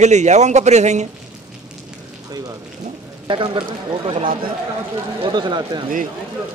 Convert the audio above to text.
ले जाओ, हमको परेशानी है। सही बात है। क्या काम करते हैं? ऑटो चलाते हैं। ऑटो चलाते हैं जी।